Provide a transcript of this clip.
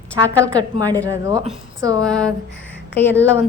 ಚಾಕಲ್ಲಿ cut ಮಾಡಿರೋದು. So ಕೈಯೆಲ್ಲ ಒಂದು.